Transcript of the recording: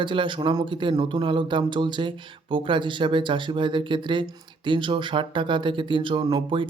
জেলার সোনামুখীতে নতুন আলুর দাম চলছে পোখরাজ হিসাবে চাষি ভাইদের ক্ষেত্রে 360 টাকা থেকে 390।